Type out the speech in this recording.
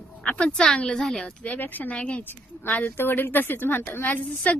आपण चांगलं झाल्यावर त्यापेक्षा नाही घ्यायचे. माझे तर वडील तसेच म्हणतात. माझे.